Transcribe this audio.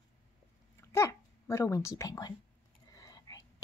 There, little Winky Penguin. All right.